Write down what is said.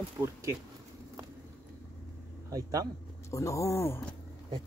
Porque ahí estamos. Oh, no.